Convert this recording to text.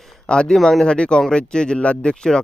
आदी मागण्यासाठी काँग्रेसचे जिल्हाध्यक्ष डॉ.